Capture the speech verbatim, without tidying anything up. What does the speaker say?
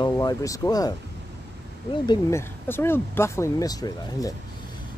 Library Square. Real big, that's a real baffling mystery, that, isn't it?